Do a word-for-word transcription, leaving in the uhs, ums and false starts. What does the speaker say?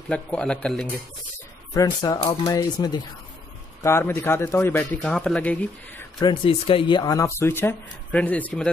Plug को अलग कर लेंगे। फ्रेंड्स अब मैं इसमें कार में दिखा देता हूँ ये बैटरी कहाँ पर लगेगी। फ्रेंड्स इसका ये on off switch है। फ्रेंड्स इसकी मदद।